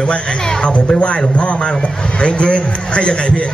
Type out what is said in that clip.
ว่าไง เอาผมไปไหว้หลวงพ่อมาหลวงพ่อจริง ให้ยังไงพี่?